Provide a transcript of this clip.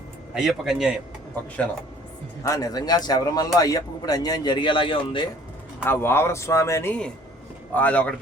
అయ్యప్పకి అన్యాయం ఒక క్షణం. నిజంగా శబరిమలలో అయ్యప్పకు ఇప్పుడు అన్యాయం జరిగేలాగే ఉంది. ఆ వావరస్వామి అని అది ఒకటి.